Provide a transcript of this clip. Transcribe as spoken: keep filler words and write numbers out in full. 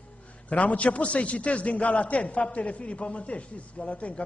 Când am început să-i citesc din Galateni, faptele firii pământești, știți, Galateni,